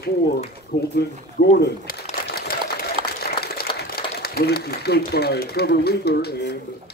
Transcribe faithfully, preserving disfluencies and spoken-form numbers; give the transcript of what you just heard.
Four, Colton Gordon. Lennox is coached by Trevor Luther and